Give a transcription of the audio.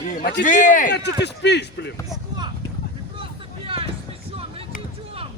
Матвей! Что ты спишь, блин?